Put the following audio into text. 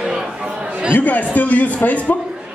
You guys still use Facebook?